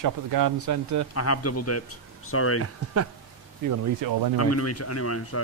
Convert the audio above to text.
Shop at the garden centre. I have double dipped. Sorry. You're going to eat it all anyway. I'm going to eat it anyway, so.